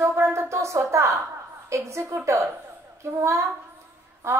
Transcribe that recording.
जोपर्यंत तो स्वतः एक्झिक्युटर किंवा